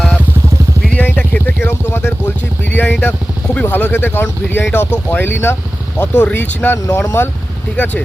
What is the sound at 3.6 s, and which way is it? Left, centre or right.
Speech, left.